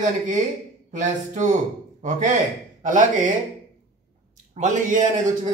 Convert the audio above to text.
దానికి +2. ఓకే, అలాగే మళ్ళీ ఏ అనేది వచ్చింది.